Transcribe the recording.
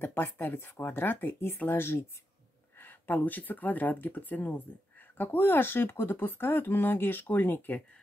Поставить в квадраты и сложить. Получится квадрат гипотенузы. Какую ошибку допускают многие школьники?